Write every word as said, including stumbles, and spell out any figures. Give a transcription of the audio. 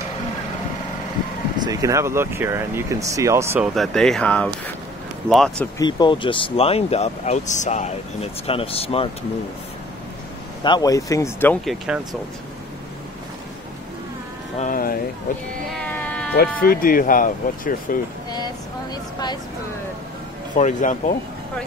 So you can have a look here, and you can see also that they have lots of people just lined up outside, and it's kind of smart move. That way things don't get canceled. Hi. What, Yeah. what food do you have? What's your food? It's only spice food. For example? For